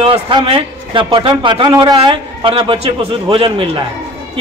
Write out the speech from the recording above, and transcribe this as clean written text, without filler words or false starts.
व्यवस्था में न पठन पाठन हो रहा है और न बच्चे को शुद्ध भोजन मिल रहा है।